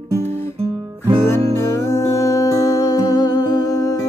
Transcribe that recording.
เพื่อนเอ๋